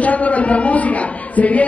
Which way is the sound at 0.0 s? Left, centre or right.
Left.